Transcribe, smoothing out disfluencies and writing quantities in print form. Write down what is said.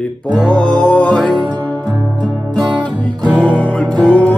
E poi di colpo.